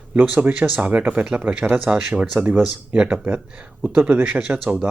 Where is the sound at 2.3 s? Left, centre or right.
Right.